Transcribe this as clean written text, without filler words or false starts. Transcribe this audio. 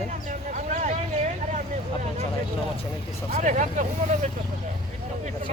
আপনারা যারা এখনো আমার চ্যানেলটি সাবস্ক্রাইব করেন।